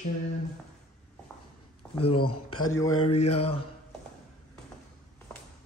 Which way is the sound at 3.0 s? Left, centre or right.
Left.